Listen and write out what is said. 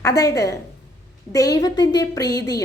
അതായത് ദൈവത്തിന്റെ പ്രീതിയും.